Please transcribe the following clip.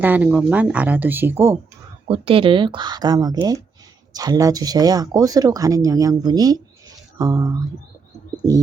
것만 알아두시고 꽃대를 과감하게 잘라주셔야 꽃으로 가는 영양분이 이